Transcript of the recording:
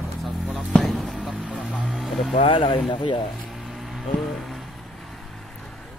Kada pa, lakay na kuya. Oh.